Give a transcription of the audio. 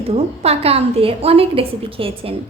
কিন্তু পাকা আম দিয়ে অনেক রেসিপি খেয়েছেন।